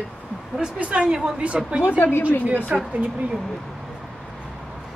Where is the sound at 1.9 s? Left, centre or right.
Left.